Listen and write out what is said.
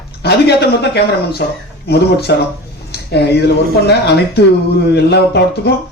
அதுக்கேற்ற மாதிரி தான் கேமராமேன் சாரும் மதுமட் சாரும். இதில் ஒர்க் பண்ண அனைத்து எல்லா படத்துக்கும்.